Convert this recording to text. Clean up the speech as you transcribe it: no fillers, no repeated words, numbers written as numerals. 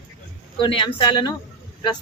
కొన్ని అంశాలను.